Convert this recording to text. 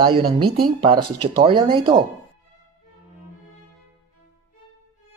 Tayo ng meeting para sa tutorial na ito.